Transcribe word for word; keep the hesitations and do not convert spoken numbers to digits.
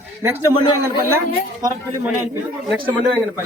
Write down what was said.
Next మొండి వెంగనపల్లి. Next మొండి వెంగనపల్లి.